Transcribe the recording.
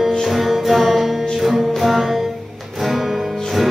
ชูลาชูลา ชู